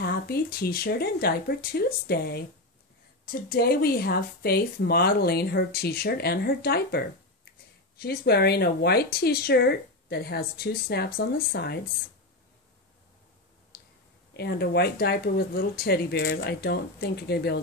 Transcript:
Happy T-shirt and Diaper Tuesday. Today we have Faith modeling her t-shirt and her diaper. She's wearing a white t-shirt that has two snaps on the sides and a white diaper with little teddy bears. I don't think you're going to be able